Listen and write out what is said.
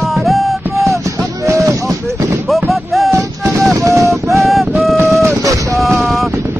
Combatente.